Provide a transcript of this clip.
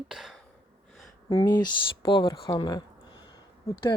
Між поверхами.